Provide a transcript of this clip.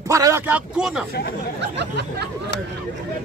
Para yake hakuna.